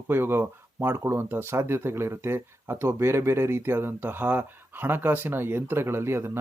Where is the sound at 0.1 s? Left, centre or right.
Right.